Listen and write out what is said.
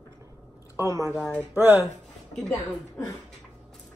Oh my God, bruh, get down.